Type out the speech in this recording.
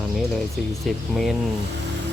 ามนี้เลย 40 มิล